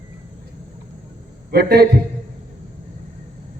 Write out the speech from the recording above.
വെട്ടേറ്റ്.